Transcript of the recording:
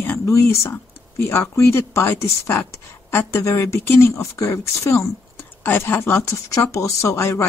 And Louisa. We are greeted by this fact at the very beginning of Gerwig's film. I've had lots of trouble, so I